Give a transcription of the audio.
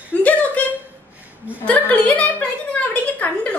ഇന്റെ നോക്ക്, ഇത്ര ക്ലീൻ ആയ പ്ലേറ്റ് നിങ്ങൾ എവിടേക്ക് കണ്ടോ?